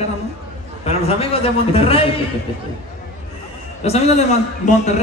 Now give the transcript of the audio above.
¿No? Para los amigos de Monterrey. Los amigos de Monterrey.